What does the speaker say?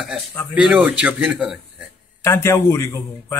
Pinuccio, Pinuccio. Tanti auguri comunque.